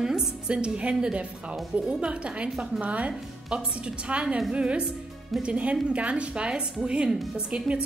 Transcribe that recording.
Sind die Hände der Frau. Beobachte einfach mal, ob sie total nervös mit den Händen gar nicht weiß, wohin. Das geht mir